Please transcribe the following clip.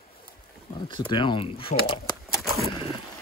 That's a downfall.